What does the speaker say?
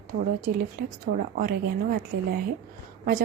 थोडं chilli flakes, थोडा ऑरेगॅनो घातलेलं आहे. माझ्या.